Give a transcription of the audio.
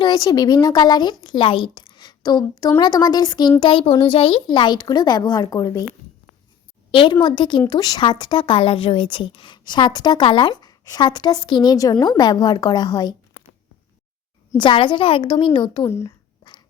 রয়েছে বিভিন্ন কালারের লাইট। তো তোমরা তোমাদের স্কিন টাইপ অনুযায়ী লাইটগুলো ব্যবহার করবে। এর মধ্যে কিন্তু 7টা কালার রয়েছে। 7টা কালার 7টা স্কিনের জন্য ব্যবহার করা হয়। যারা যারা একদমই নতুন,